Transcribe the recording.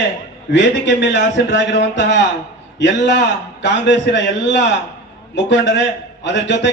ವೇದಿಕೆ ಮೇಲೆ ಆಸೀನರಾಗಿರುವಂತಹ ಎಲ್ಲ ಕಾಂಗ್ರೆಸ್ಸಿನ ಎಲ್ಲ ಮುಖಂಡರೇ, ಅದರ ಜೊತೆ.